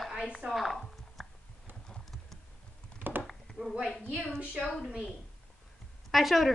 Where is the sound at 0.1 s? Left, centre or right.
Centre.